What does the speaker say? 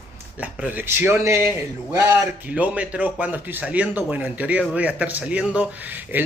Las proyecciones, el lugar, kilómetros, cuándo estoy saliendo. Bueno, en teoría voy a estar saliendo el